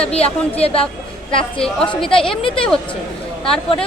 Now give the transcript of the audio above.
এখন যে রাখছে অসুবিধা এমনিতেই হচ্ছে, তারপরে।